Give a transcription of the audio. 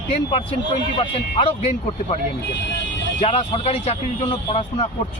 10%, 20% আরও গেইন করতে পারি আমি। যারা সরকারি চাকরির জন্য পড়াশোনা করছো।